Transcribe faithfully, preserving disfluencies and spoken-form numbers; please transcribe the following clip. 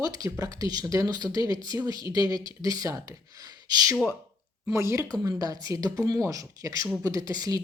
Практично дев'яносто дев'ять цілих дев'ять десятих, що мої рекомендації допоможуть, якщо ви будете слідувати.